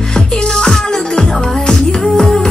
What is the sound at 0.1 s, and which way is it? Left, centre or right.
Music, centre.